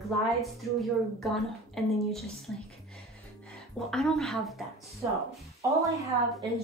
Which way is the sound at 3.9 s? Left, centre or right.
Centre.